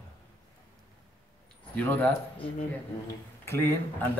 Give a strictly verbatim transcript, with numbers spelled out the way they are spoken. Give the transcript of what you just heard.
You know that? Mm-hmm. Clean and.